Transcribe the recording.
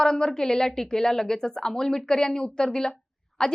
पवारांवर केलेल्या टीकेला लगेचच अमोल मिटकरी यांनी उत्तर दिलं.